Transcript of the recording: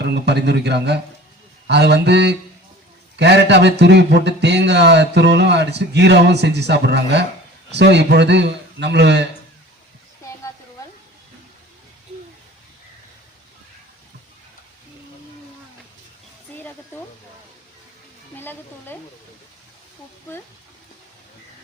பரிந்துரைக்கிறாங்க. அது வந்து கேரட்டை அப்படியே துருவி போட்டு தேங்காய் துருவலும் அடித்து கீராவும் செஞ்சு சாப்பிட்றாங்க. ஸோ இப்பொழுது நம்மள தேங்காய் துருவல், சீரகத்தூள், மிளகுத்தூள், உப்பு.